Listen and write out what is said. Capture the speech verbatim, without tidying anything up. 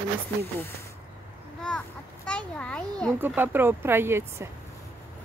На снегу. Да, отстояет. Ну-ка попробуй проедься.